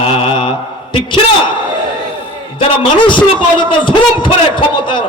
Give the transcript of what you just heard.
ঠিক না? যারা মানুষের উপর অযথা জুলুম করে ক্ষমতার।